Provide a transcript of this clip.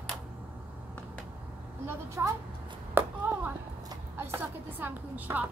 Another try. Oh, I suck at the Samkoon shot.